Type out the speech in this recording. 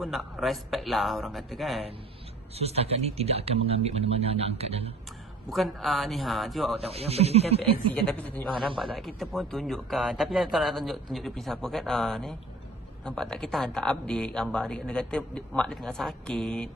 Pun nak respect lah orang kata kan. So setakat ni tidak akan mengambil mana-mana anak angkat dah lah. Bukan ni ha, tengok tengok yang benda ni kan PNC kan, tapi saya tunjuk ha, nampak tak? Kita pun tunjukkan. Tapi saya tak nak tunjuk tunjuk dia punya siapa kan. Ah ni. Nampak tak, kita hantar update gambar dia, dia kata mak dia tengah sakit.